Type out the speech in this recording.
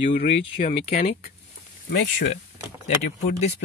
You reach your mechanic, make sure that you put this